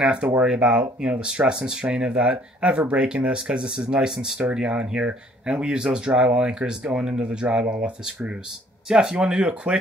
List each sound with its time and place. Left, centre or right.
0.0 s speech: right